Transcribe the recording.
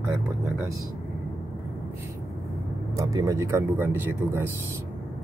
Airportnya guys. Tapi majikan bukan di situ guys.